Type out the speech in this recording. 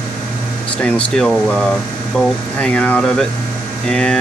Stainless steel bolt hanging out of it. And